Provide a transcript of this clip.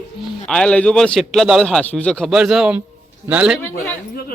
આ લઈ જવું પડે. કેટલા દાડો હાસવું છે ખબર છે? આમ ના લે.